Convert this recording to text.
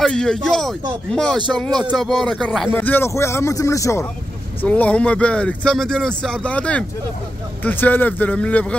اي اي ما شاء الله تبارك الرحمن. ديال أخويا عام 8 شهور، اللهم بارك. الثمن ديالو السي عبد العظيم 3000 درهم. اللي بغى.